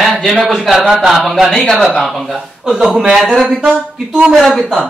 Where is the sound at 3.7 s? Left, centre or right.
Right.